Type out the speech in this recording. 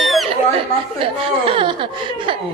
Wai, mate ko.